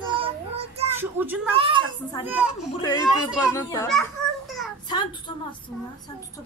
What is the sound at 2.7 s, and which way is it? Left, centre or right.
A woman's voice, centre.